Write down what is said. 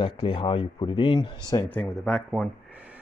Exactly how you put it in. Same thing with the back one.